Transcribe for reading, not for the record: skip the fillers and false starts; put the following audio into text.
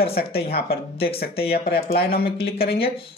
कर सकते हैं। यहाँ पर देख सकते हैं, यहाँ पर अप्लाई now में क्लिक करेंगे।